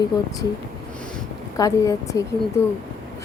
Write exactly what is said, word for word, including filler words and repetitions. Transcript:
করছি, কাজে যাচ্ছি, কিন্তু।